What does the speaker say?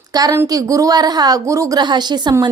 कारण की गुरुवार हा गुरुग्रहाशी संबंधित.